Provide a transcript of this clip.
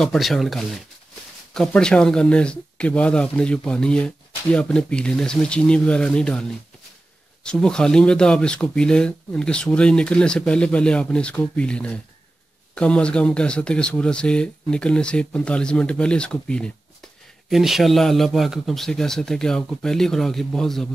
कपड़ छान कर लें। कपड़ छान करने के बाद आपने जो पानी है ये आपने पी लेना है, इसमें चीनी वगैरह नहीं डालनी। सुबह खाली में तो आप इसको पी लें, इनके सूरज निकलने से पहले पहले आपने इसको पी लेना है। कम अज़ कम कह सकते हैं कि सूरज से निकलने से 45 मिनट पहले इसको पी लें। इंशाअल्लाह अल्लाह पाक के हुक्म से कह सकते हैं कि आपको पहली खुराक ही बहुत ज़बरदस्त।